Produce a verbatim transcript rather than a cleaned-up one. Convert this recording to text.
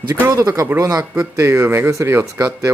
ジクロードとかブロナックっていう目薬を使って。